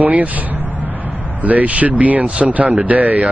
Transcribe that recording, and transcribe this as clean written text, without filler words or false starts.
20th. They should be in sometime today.